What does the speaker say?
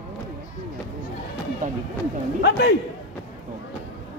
Tadi kan jangan bilang. Mati!